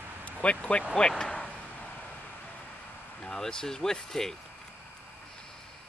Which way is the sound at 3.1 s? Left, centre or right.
Centre.